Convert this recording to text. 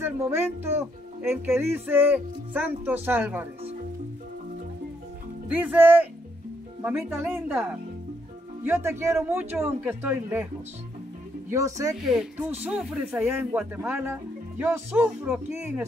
El momento en que dice Santos Álvarez. Dice, mamita linda, yo te quiero mucho aunque estoy lejos. Yo sé que tú sufres allá en Guatemala, yo sufro aquí en